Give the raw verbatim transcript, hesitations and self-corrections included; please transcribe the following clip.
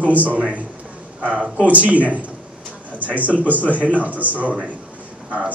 公所呢，啊，过去呢，财政不是很好的时候呢，啊。